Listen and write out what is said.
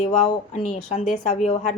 સેવાઓ અને સંદેશાવ્યવહાર.